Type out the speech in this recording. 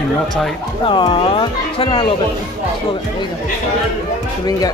Real tight. Aw, turn around a little bit. Just a little bit. There you go. So we can get.